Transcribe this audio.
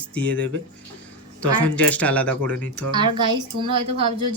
দিয়ে দেবে, তখন জাস্ট আলাদা করে নিতে হবে। আর গাইস, তোমরা হয়তো ভাবছো।